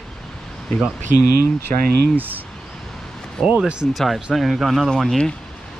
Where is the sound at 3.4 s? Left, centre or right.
Centre.